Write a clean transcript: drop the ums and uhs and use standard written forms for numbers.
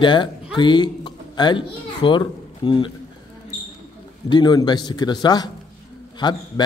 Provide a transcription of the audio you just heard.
دقيق الفرن، دي نون بس كده صح؟ حبة.